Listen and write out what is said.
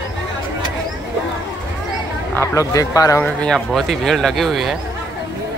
आप लोग देख पा रहे होंगे कि यहाँ बहुत ही भीड़ लगी हुई है।